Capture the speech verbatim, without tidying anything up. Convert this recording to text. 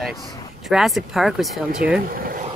Nice. Jurassic Park was filmed here.